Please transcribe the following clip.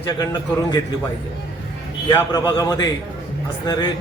त्यांच्याकडनं करून घेतली पाहिजे. या प्रभागामध्ये असणारे.